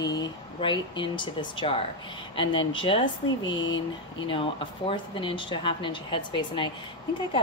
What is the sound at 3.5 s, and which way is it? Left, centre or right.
Speech, left.